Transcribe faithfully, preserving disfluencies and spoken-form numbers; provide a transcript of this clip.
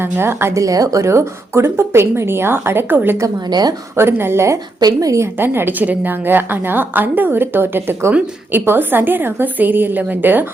அதில் ஒரு குடும்ப பெண்மணியாக, அடக்க ஒழுக்கமான ஒரு நல்ல பெண்மணியாக தான் நடிச்சிருந்தாங்க. ஆனால் அந்த ஒரு தோற்றத்துக்கும் இப்போ சந்தியாராக சீரியலில் வந்து